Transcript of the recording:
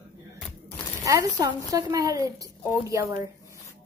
I have a song stuck in my head. It's Old Yeller.